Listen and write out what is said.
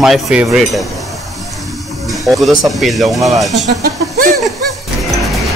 My favourite है, और तो सब पेल जाऊंगा मैं आज।